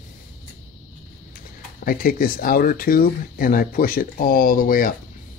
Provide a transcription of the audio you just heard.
I take this outer tube and I push it all the way up.